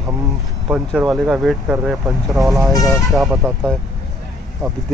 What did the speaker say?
हम पंचर वाले का वेट कर रहे हैं, पंचर वाला आएगा क्या बताता है। अभी।